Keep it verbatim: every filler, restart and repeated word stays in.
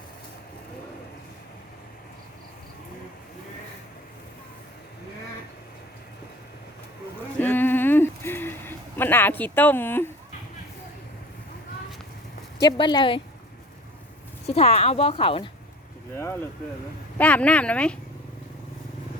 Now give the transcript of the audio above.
อืม มันอาบขี้ต้ม เก็บเบิดเลย สิทาเอาบ่อเขานะ แล้วเหลือเกินแล้ว ไปอาบน้ำนะไหม